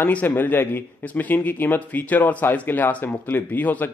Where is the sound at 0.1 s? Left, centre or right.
Left.